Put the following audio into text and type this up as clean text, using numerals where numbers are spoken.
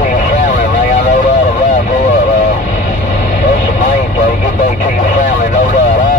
Your family, man, no doubt about that. That's the main thing. Get back to your family, no doubt.